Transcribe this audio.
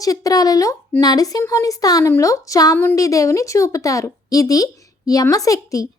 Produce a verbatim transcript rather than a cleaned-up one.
చిత్రాలలో నరసింహుని స్థానంలో చాముండీదేవిని చూపుతారు. ఇది యమశక్తి.